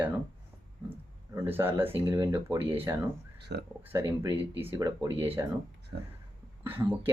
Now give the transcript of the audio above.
రెండుసార్లు single window పోటీ చేశాను. సార్. ఒకసారి ఎంపీటీసీ కూడా పోటీ చేశాను. సార్. ముఖ్య.